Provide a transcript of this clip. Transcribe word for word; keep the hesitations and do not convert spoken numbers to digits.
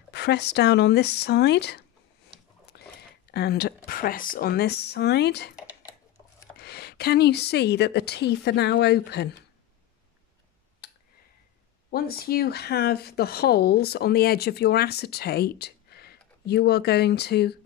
Press down on this side and press on this side. Can you see that the teeth are now open? Once you have the holes on the edge of your acetate, you are going to